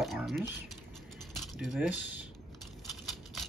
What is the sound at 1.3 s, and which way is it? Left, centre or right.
Keys jangling, centre.